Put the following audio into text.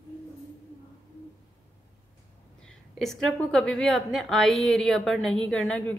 Scrub को कभी भी आपने आई एरिया पर नहीं करना, क्योंकि।